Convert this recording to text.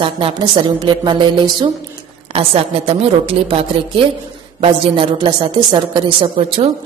શાકને આપણે સર્વિંગ પ્લેટમાં લઈ લઈશું. આ શાકને તમે રોટલી, ભાખરી કે બાજરીના રોટલા સાથે સર્વ કરી શકો છો.